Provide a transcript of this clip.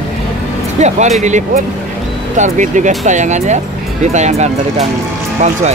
Tiap hari diliput, terbit juga tayangannya, ditayangkan dari Kang Bangsuai.